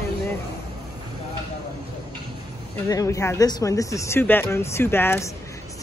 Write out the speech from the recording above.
And then we have this one. This is 2 bedrooms, 2 baths.